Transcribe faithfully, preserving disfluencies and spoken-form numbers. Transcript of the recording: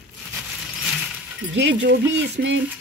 ये जो भी इसमें।